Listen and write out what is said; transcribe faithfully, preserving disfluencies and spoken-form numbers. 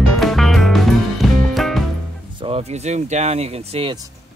So if you zoom down, you can see it's